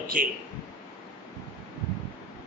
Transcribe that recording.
Kill.